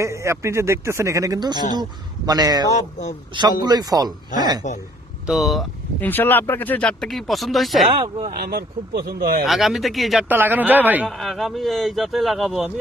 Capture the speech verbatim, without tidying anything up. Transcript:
আপনি যে দেখতেছেন এখানে কিন্তু শুধু মানে সবগুলোই ফল। হ্যাঁ, তো ইনশাল্লাহ আপনার কাছে জাতটা কি পছন্দ হয়েছে? আমার খুব পছন্দ হয়। আগামীতে কি এই জাতটা লাগানো যায় ভাই? আগামী এই জাতে লাগাবো আমি।